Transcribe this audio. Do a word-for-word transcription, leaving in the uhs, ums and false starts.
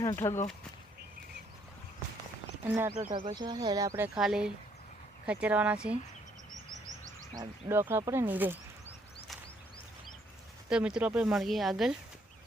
ઢગો અને આટલો ઢગો છે, એટલે આપણે ખાલી ખચરવાના છે. ડોખલા પડે ને રે. તો મિત્રો, આપણે મળીએ આગળ.